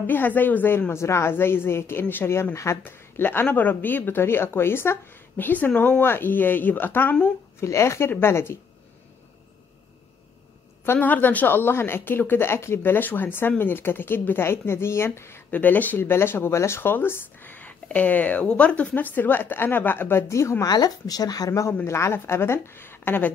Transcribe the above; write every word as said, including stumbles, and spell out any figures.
بربيها زيه زي المزرعة، زي زي كأن شارياه من حد، لا أنا بربيه بطريقة كويسة بحيث ان هو يبقى طعمه في الآخر بلدي. فالنهارده ان شاء الله هنأكله كده اكل ببلاش، وهنسمن الكتاكيت بتاعتنا دي ببلاش، البلاش أبو بلاش خالص. آه وبرده في نفس الوقت أنا بديهم علف، مش أنا حرماهم من العلف ابدا، أنا.